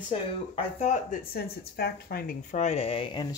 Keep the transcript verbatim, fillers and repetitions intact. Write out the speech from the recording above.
So I thought that since it's Fact Finding Friday and it's